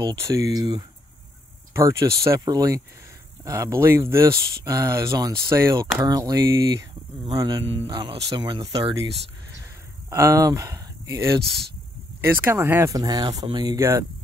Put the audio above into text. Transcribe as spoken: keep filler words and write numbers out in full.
To purchase separately. I believe this uh, is on sale currently, running, I don't know, somewhere in the thirties. Um, it's it's kinda half and half. I mean, you got